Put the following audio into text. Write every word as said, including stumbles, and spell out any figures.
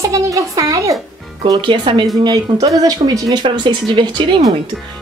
De aniversário. Coloquei essa mesinha aí com todas as comidinhas para vocês se divertirem muito.